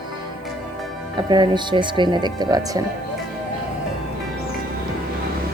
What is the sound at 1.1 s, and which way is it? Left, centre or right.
Speech, centre.